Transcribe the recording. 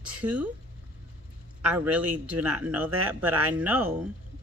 2. I really do not know that, but I know